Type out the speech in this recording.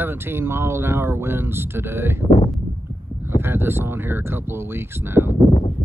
17 mile an hour winds today. I've had this on here a couple of weeks now.